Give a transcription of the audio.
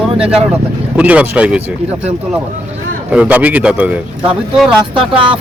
11টা থেকে। কোন জায়গা স্ট্রাইক হয়েছে? এটা প্রেমতলা বাজার। দাবি কি তাদের? দাবি তো রাস্তাটা।